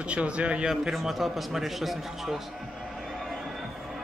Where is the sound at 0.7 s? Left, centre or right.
Centre.